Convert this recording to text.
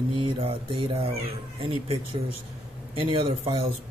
Need data or any pictures, any other files.